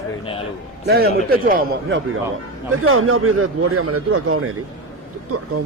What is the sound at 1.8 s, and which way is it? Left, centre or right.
A man's voice, right.